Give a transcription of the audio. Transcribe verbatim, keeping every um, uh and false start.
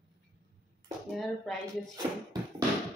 ଏହାର ପ୍ରାଇସ୍ ଅଛି।